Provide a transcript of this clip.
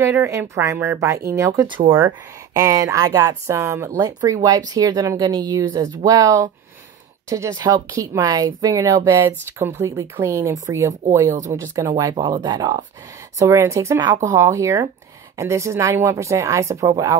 And primer by Enailcouture. And I got some lint-free wipes here that I'm going to use as well to just help keep my fingernail beds completely clean and free of oils. We're just going to wipe all of that off. So we're going to take some alcohol here. And this is 91% isopropyl.